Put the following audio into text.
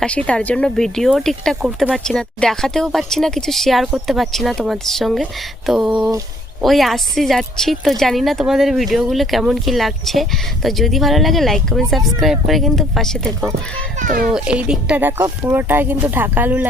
কাশি, তার জন্য ভিডিও ঠিকঠাক করতে পারছি না, দেখাতেও পারছি না, কিছু শেয়ার করতে পারছি না তোমাদের সঙ্গে। তো ওই আসছি যাচ্ছি, তো জানি না তোমাদের ভিডিওগুলো কেমন কি লাগছে। তো যদি ভালো লাগে like comment subscribe করে কিন্তু পাশে থেকো। তো এই দিকটা দেখো পুরোটাই কিন্তু ঢাকা আলু।